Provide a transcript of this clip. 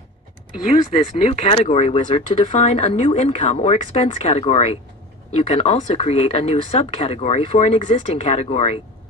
Use this new category wizard to define a new income or expense category. You can also create a new subcategory for an existing category.